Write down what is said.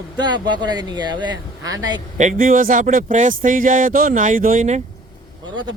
બધા બાકોરા નહીં ગયા હવે આના એક. એક દિવસ આપણે ફ્રેશ થઈ જાય તો નાહી ધોઈને. પર્વત.